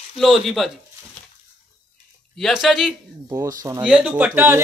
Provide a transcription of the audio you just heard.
लो जी भाजी, यस है जी, बहुत सोहना। ये दुपट्टा आ।